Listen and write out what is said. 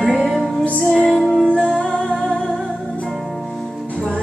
Crimson love.